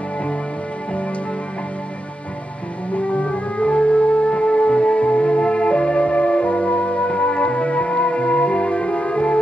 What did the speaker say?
(no speech)